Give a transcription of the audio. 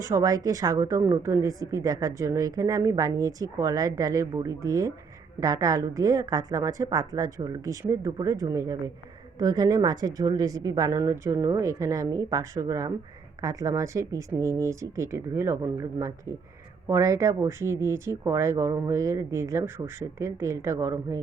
সবাইকে স্বাগতম নতুন রেসিপি দেখার জন্য। এখানে আমি বানিয়েছি কলাইয়ের ডালের বড়ি দিয়ে ডাঁটা আলু দিয়ে কাতলা মাছের পাতলা ঝোল। গ্রীষ্মের দুপুরে জমে যাবে। তো এখানে মাছের ঝোল রেসিপি বানানোর জন্য এখানে আমি 500 গ্রাম কাতলা মাছের পিস নিয়ে নিয়েছি, কেটে ধুয়ে লবণ হলুদ মাখিয়ে কড়াইটা বসিয়ে দিয়েছি। কড়াই গরম হয়ে গেলে দিয়ে দিলাম সর্ষের তেল। তেলটা গরম হয়ে